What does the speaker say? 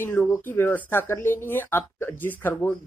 लोगों की व्यवस्था कर लेनी है। आप जिस खरगोश।